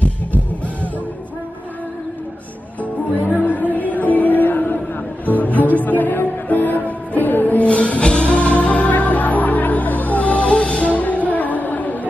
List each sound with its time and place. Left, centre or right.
3.3 s a sound: left
3.7 s music: left
5.2 s music: left
7.6 s music: left